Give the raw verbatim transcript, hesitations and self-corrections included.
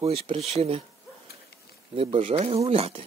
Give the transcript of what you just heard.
Якоїсь причини не бажає гуляти.